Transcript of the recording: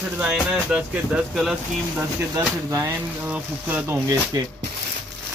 Design है, 10 के 10 colour scheme, 10 के 10 डिज़ाइन खूबसूरत होंगे इसके।